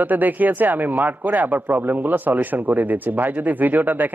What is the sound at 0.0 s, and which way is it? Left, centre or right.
Speech, right.